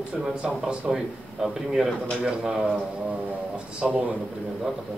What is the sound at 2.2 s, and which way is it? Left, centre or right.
Speech, centre.